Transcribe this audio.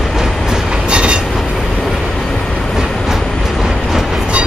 (no speech)